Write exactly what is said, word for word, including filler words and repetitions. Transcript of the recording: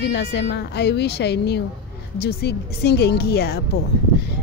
Nasema I wish I knew, juu singeingia hapo.